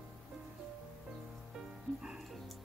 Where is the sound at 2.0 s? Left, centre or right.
Centre.